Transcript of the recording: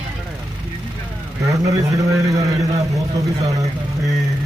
Ordinary സിനിമയിൽ കാണിക്കുന്ന post ഓഫീസാണ് ഈ.